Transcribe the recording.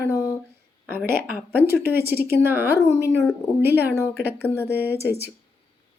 അവിടെ അപ്പം ചുട്ടു വെച്ചിരിക്കുന്ന ആ റൂമിനു ഉള്ളിലാണോ കിടക്കുന്നത് ചോദിച്ചു.